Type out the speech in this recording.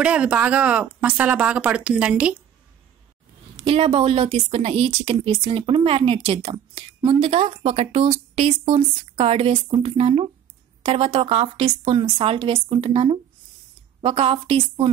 అవి బాగా మసాలా బాగా పడుతుందండి. ఇలా బౌల్లో తీసుకున్న ఈ చికెన్ పీసులను ఇప్పుడు మ్యారినేట్ చేద్దాం. ముందుగా ఒక 2 tea spoons curd వేసుకుంటున్నాను. తర్వాత ఒక half tea spoon salt వేసుకుంటున్నాను. ఒక half tea spoon.